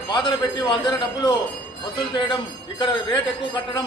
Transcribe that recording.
బాధలు పెట్టి వాళ్ళ దగ్గర డబ్బులు వసూలు చేయడం, ఇక్కడ రేట్ ఎక్కువ కట్టడం.